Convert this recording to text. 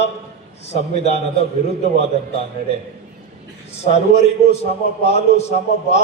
ಸಂವಿಧಾನದ ವಿರುದ್ಧವಾದಂತಹ ನಡೆ. ಸರ್ವರಿಗೂ ಸಮಪಾಲು.